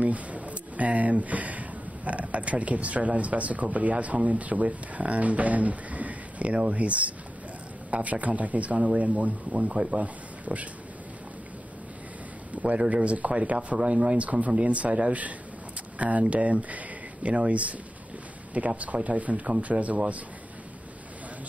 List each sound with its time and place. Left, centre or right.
0.0 s speech: right
12.6 s speech: right